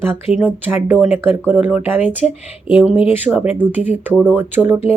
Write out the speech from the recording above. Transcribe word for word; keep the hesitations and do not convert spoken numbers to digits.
ભાખરીનો જાડો અને કરકરો લોટ આવે છે એ ઉમેરીશું. આપણે દૂધીથી થોડો ઓછો લોટ.